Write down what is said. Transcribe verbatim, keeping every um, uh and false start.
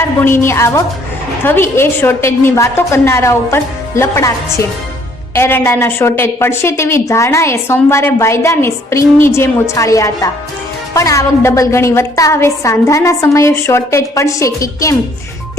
ગુણીની આવક થવી એ શોર્ટેજની વાતો કરનારાઓ પર લપડાક છે. એરંડાના શોર્ટેજ પડશે તેવી ધારણાએ સોમવારે વાયદાને સ્પ્રિંગની જેમ ઉછાળ્યા હતા, પણ આવક ડબલ ગણી વધતા હવે સાંધાના સમયે શોર્ટેજ પડશે કે કેમ?